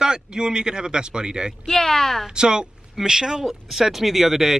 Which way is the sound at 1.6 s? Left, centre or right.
Centre.